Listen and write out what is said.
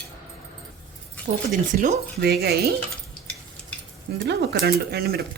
పోపు దినుసులు వేగాయి. ఇందులో ఒక 2 ఎండుమిరపకాయలు.